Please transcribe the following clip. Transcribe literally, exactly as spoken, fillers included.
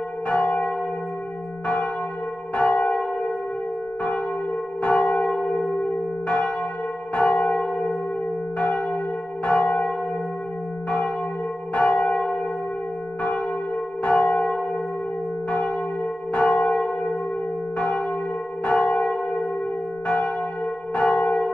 (no speech)